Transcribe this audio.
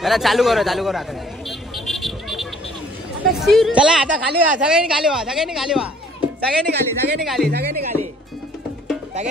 चला, चालू करो, चालू करो आता. चला आता खाली व्हा सगळ्यांनी, खाली व्हा सगळ्यांनी, खाली व्हा सगळ्यांनी, खाली सगळ्यांनी, खाली सगळ्यांनी, खाली.